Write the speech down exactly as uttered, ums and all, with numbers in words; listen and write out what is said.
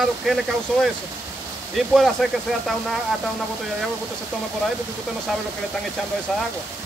Qué le causó eso. Y puede hacer que sea hasta una, hasta una botella de agua que usted se tome por ahí, porque usted no sabe lo que le están echando a esa agua.